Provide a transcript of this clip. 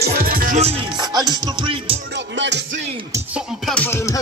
Dream. I used to read Word Up magazine, Salt-N-Pepa and.